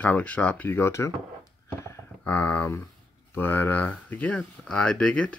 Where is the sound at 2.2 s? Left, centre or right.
Centre.